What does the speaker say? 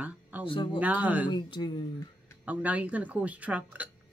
Oh, So what no. can we do? Oh, no, you're going to cause trouble.